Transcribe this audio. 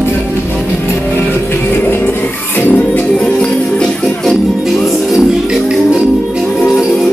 (no speech)